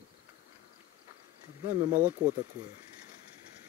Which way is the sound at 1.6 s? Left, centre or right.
Centre.